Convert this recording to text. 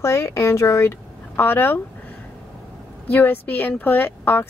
Play, Android Auto, USB input, aux.